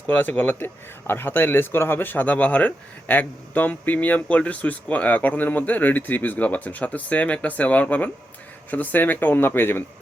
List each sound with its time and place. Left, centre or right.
0.1 s speech: left